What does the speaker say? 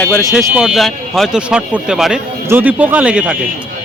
একবারে শেষ পর্যায়ে হয়তো শর্ট পড়তে পারে যদি পোকা লেগে থাকে।